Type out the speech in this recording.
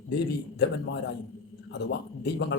ദേവി ദേവന്മാരായും അഥവാ ദൈവങ്ങളായും.